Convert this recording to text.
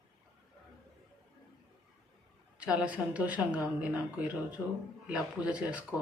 చాలా సంతోషంగా ఉంది నాకు ఈరోజు ఇలా పూజ చేసుకో.